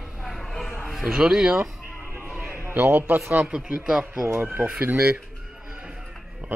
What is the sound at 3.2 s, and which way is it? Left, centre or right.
Speech, right.